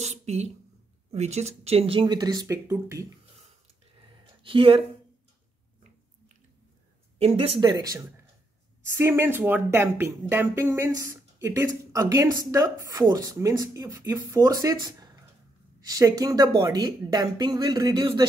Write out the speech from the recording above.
P, which is changing with respect to t. Here in this direction, C means what? Damping. Damping means it is against the force, means if force is shaking the body, damping will reduce the